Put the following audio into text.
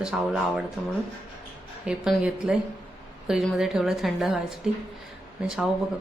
शाहूला आवडतं म्हणून हे पण घेतलंय, फ्रीजमध्ये ठेवलं थंड व्हायसाठी. आणि शाहू बघा.